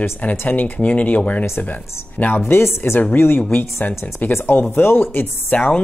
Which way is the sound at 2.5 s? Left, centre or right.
Left.